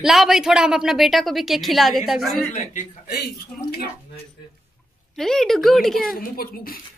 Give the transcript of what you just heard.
ला भाई थोड़ा हम अपना बेटा को भी केक खिला देता अभी। अरे डुग्गू उठ गया।